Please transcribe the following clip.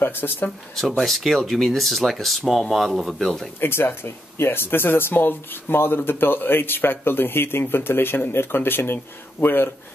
HVAC system. So by scale, do you mean this is like a small model of a building? Exactly, yes. This is a small model of the HVAC building, heating, ventilation, and air conditioning, where